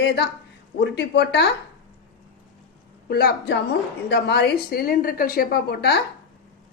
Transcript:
தான் உருட்டி போட்டால் குலாப் ஜாமுன், இந்த மாதிரி சிலிண்ட்ரிக்கல் ஷேப்பாக போட்டால்.